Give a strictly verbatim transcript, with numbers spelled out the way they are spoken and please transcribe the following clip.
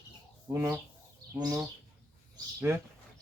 Bunu, bunu ve